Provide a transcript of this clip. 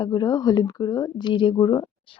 গুঁড়ো, হলুদ গুঁড়ো, জিরে গুঁড়ো।